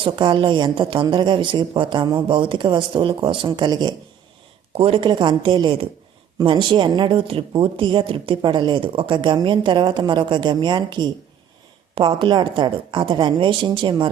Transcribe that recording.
సుఖాల్లో ఎంత తొందరగా విసిగిపోతామో భౌతిక వస్తువుల కోసం కలిగే కోరికలకు అంతే లేదు. మనిషి ఎన్నడూ పూర్తిగా తృప్తి పడలేదు. ఒక గమ్యం తర్వాత మరొక గమ్యానికి పాకులాడతాడు. అతడు అన్వేషించే.